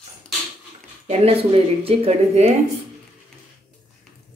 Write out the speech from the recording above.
எண்ணெய் சூடேறிடுச்சு. கடுகு.